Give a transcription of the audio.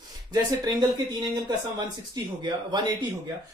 जैसे ट्रायंगल के तीन एंगल का सम 160 हो गया, 180 हो गया।